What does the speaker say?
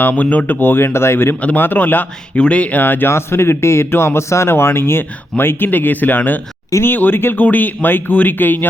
മുന്നോട്ട് പോകേണ്ടതായി വരും. അതുമാത്രമല്ല, ഇവിടെ ജാസ്മിന് കിട്ടിയ ഏറ്റവും അവസാന വാണിങ് മൈക്കിന്റെ കേസിലാണ്. ഇനി ഒരിക്കൽ കൂടി മൈക്ക് ഊരിക്കഴിഞ്ഞാൽ